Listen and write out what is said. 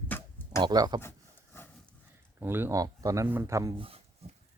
ออกแล้วครับ ต้องรื้อออกตอนนั้นมันทำ